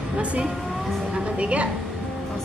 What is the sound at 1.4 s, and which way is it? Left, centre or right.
Speech, right.